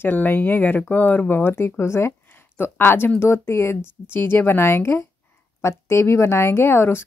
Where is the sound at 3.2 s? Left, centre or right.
Left.